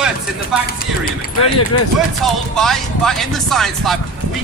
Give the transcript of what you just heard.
In the bacterium, okay? Very aggressive. We're told by in the science lab we